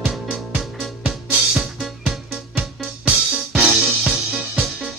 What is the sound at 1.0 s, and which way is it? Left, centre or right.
Music, centre.